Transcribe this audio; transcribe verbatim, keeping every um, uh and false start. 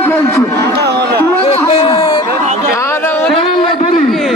ফেলছে।